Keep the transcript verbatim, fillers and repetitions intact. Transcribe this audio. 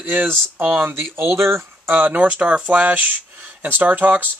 It is on the older uh, North Star Flash and StarTalks.